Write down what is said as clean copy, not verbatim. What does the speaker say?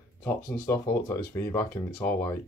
Tops and stuff. I looked at his feedback and it's all like